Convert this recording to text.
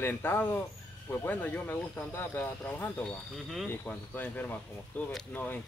Calentado, pues bueno, yo me gusta andar, ¿verdad?, trabajando, va. Y cuando estoy enferma, como estuve, no.